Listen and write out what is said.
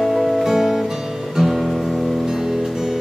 (no speech)